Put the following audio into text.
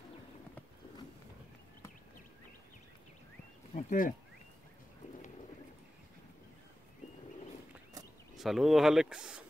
Saludos, Alex.